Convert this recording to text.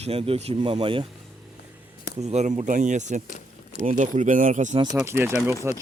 İçine dökeyim mamayı. Kuzularım buradan yesin. Bunu da kulübenin arkasına saklayacağım. Yoksa